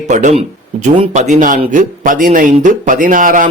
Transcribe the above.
June 14, 15, 16ஆம்.